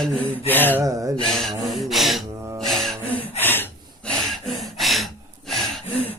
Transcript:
Gel Allah'a.